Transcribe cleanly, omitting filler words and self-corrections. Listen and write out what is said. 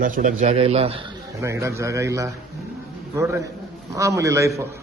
ಸುಡಕ್ ಜಾಗ ಇಲ್ಲ, ಹೆಣ ಇಡಕ್ ಜಾಗ ಇಲ್ಲ. ನೋಡ್ರಿ, ಮಾಮೂಲಿ ಲೈಫ್.